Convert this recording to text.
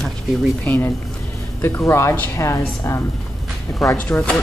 Have to be repainted. The garage has a garage door that